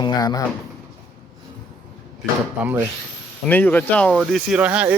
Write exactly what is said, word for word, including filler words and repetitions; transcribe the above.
ำงานนะครับ ติดกับปั๊มเลย วันนี้อยู่กับเจ้า ดี ซี หนึ่งศูนย์ห้า เอ็กซ์.